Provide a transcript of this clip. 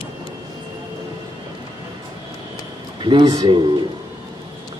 Pleasing.